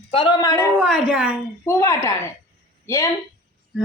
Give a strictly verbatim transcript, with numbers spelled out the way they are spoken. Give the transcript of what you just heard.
કરો માળા. હોવા જાય. ફુવા ટાણે એમ.